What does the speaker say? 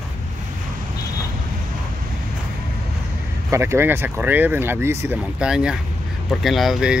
Para que vengas a correr en la bici de montaña, porque en la de